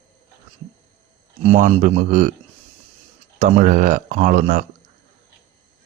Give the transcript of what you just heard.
மாண்புமிகு தமிழக ஆளுநர்.